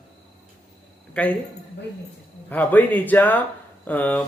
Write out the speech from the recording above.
काय रे, हा बहिणीच्या.